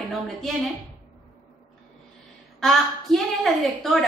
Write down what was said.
Qué nombre tiene. ¿Quién es la directora?